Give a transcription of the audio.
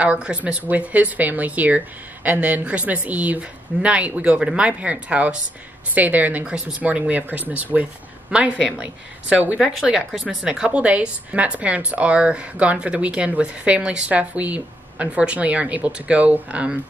our Christmas with his family here. And then Christmas Eve night, we go over to my parents' house, stay there, and then Christmas morning we have Christmas with my family. So we've actually got Christmas in a couple days. Matt's parents are gone for the weekend with family stuff. We unfortunately aren't able to go.